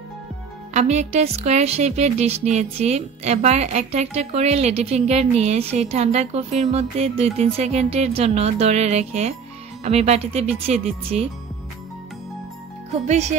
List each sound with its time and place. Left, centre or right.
0.7 s a woman's voice: right
13.1 s a woman's voice: right